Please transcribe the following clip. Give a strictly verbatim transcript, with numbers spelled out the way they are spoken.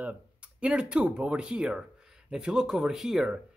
Inner tube over here. And if you look over here,